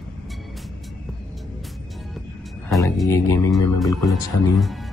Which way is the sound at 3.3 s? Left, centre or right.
Centre.